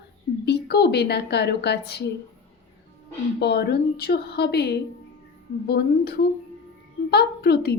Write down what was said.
বিকোবে না কারো কাছে, বরঞ্চ হবে বন্ধু বা প্রতি।